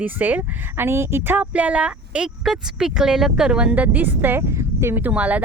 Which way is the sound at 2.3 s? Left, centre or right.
Centre.